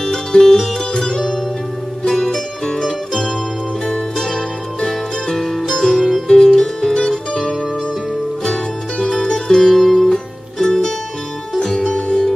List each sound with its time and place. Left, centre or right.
0.0 s music: centre
3.8 s music: centre
8.5 s music: centre
11.9 s music: left